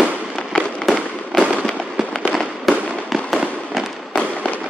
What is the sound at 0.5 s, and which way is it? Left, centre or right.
Fireworks, left.